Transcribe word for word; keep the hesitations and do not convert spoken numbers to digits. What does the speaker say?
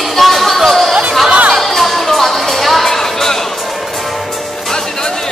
입장 선수는 사 번 매트 앞으로 와주세요. 다시 다시.